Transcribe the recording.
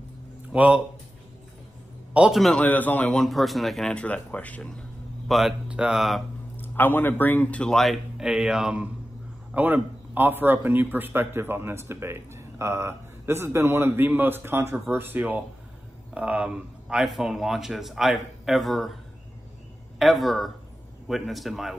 Well, ultimately, there's only one person that can answer that question. But I want to bring to light I want to offer up a new perspective on this debate. This has been one of the most controversial iPhone launches I've ever, ever witnessed in my